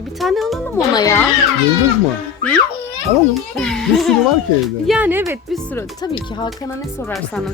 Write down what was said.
Bir tane alalım ona ya. Yıldız mı? Alalım. Bir sürü var ki evde. Yani evet, bir sürü. Tabii ki Hakan'a ne sorarsan.